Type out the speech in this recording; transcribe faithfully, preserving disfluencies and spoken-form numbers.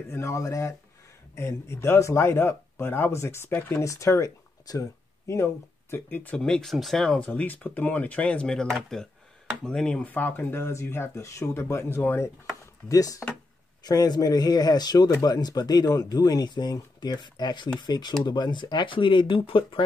And all of that. And it does light up, but I was expecting this turret to, you know, to, it to make some sounds, at least put them on the transmitter like the Millennium Falcon does. You have the shoulder buttons on it. This transmitter here has shoulder buttons, but they don't do anything. They're actually fake shoulder buttons. Actually, they do put pressure.